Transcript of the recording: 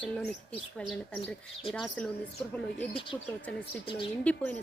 లోనికి తీసుకువెళ్ళండి తండ్రి. నిరాశలో, నిస్పృహలో, ఏ దిక్కు తోచని స్థితిలో, ఎండిపోయిన.